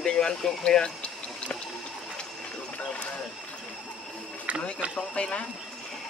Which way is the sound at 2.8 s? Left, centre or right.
Left.